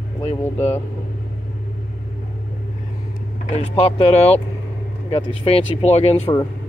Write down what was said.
Labeled, and you just pop that out. You got these fancy plug-ins for